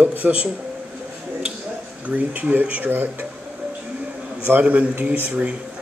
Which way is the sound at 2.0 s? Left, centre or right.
Right.